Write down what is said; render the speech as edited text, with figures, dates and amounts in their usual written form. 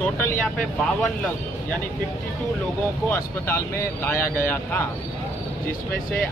total यहाँ पे 52 लोग यानी 52 लोगों को अस्पताल में लाया गया था, जिसमें से